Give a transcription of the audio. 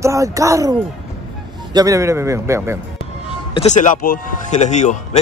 Trae el carro. Ya, miren, miren, miren, vean, vean. Este es el Apple que les digo. ¿Ven?